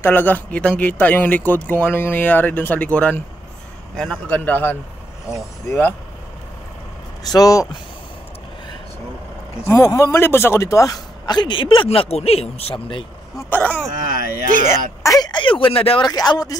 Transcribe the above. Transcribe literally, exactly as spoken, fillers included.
Talaga, kitang-kita yung likod kung ano yung nangyayari doon sa likuran. Ayan ang kagandahan. Oh, di ba? So, So, mo, mo malibos ako dito ah. Akin i-vlog na ko ni someday. Parang Ay, ay, ayaw ko na daw kay abot.